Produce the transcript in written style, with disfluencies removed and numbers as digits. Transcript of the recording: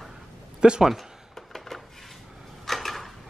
This one.